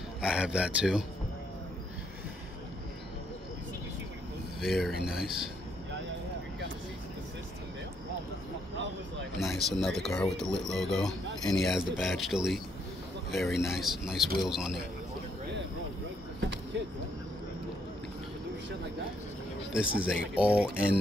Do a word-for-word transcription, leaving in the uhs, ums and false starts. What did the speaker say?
I have that too. Very nice. Nice, another car with the lit logo, and he has the badge delete. Very nice, nice wheels on there. This is a all-in.